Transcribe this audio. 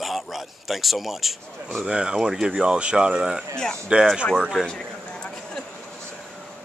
The Hot Rod. Thanks so much. Look at that. I want to give you all a shot of that dash working.